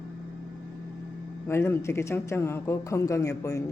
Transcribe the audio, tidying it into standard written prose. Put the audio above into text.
말라면 되게 짱짱하고 건강해 보입니다.